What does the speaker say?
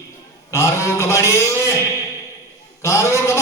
કારો કબાડી, કારો.